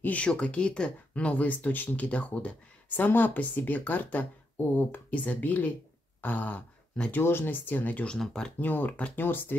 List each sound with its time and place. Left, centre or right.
0.0 s speech: left
7.1 s speech: left
8.1 s speech: centre
8.5 s speech: left